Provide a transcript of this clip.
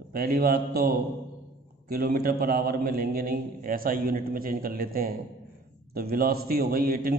तो पहली बात तो kilometre per hour में लेंगे नहीं, ऐसा यूनिट में चेंज कर लेते हैं। तो वेलोसिटी हो गई 18।